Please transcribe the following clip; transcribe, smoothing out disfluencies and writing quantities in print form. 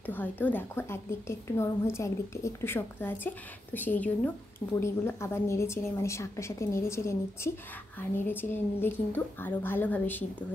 তো হয়তো দেখো একদিকটা একটু নরম হয়েছে, একদিকটা একটু শক্ত আছে। তো সেই জন্য বড়িগুলো আবার নেড়ে চেড়ে, মানে শাকটার সাথে নেড়ে চেড়ে নিচ্ছি। আর নেড়ে চেড়ে নিলে কিন্তু আরও ভালোভাবে সিদ্ধ হয়ে।